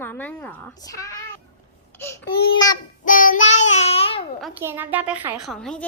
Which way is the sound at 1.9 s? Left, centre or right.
Centre.